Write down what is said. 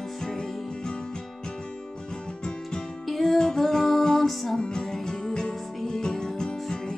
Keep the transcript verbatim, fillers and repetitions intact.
Free. You belong somewhere you feel free.